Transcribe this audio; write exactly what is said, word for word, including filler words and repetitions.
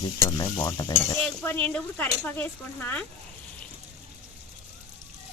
చూడండి, బాగుంటుంది. వేగిపోయినండి. ఇప్పుడు కరివేపాకు వేసుకుంటున్నా.